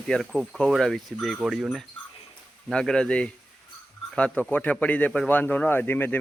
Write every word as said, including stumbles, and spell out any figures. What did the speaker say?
અત્યારે ખૂબ ખવડાવી છે બે ઘોડીઓને. નાગરાજે ખાતો કોઠે પડી જાય પછી વાંધો ન આવે, ધીમે ધીમે.